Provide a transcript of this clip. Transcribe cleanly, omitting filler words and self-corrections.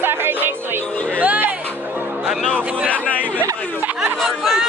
I heard next week. But I know, that's not even like a.